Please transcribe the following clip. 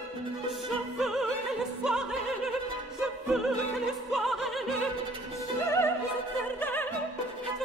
Je veux qu'elle soit reine, je veux qu'elle soit reine, je veux être reine.